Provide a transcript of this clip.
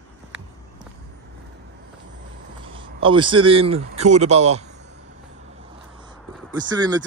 Oh, we're still in Cordoba. We're still in the